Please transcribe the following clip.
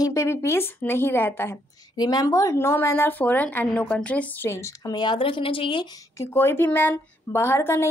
पे भी पीस नहीं रहता है। Remember, no man are foreign and no country strange. हमें याद रखना चाहिए कि कोई भी मैन बाहर का नहीं।